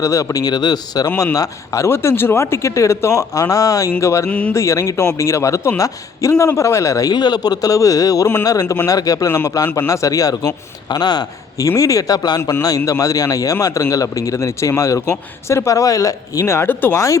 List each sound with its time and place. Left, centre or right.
0.0 s speech: left
0.5 s speech: left
1.0 s speech: left
4.3 s speech: centre
4.5 s speech: left
7.1 s speech: left
9.3 s speech: left
10.8 s speech: left
12.4 s speech: left
12.6 s speech: left
16.9 s speech: left